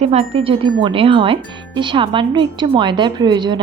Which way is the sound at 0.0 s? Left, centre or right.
Right.